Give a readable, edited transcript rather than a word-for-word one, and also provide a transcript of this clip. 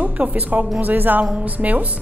Que eu fiz com alguns ex-alunos meus.